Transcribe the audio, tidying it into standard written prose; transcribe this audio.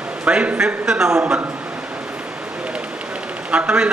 By 5th November. అర్థమైందా?